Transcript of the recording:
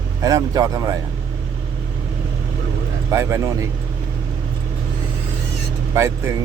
ไอ้นั่นมันจอดทำอะไรอ่ะ ไม่รู้เลย ไปนู่นอีก ไปถึง